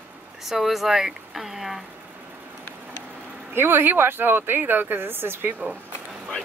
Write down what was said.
So it was like, I don't know. He watched the whole thing though, because it's his people.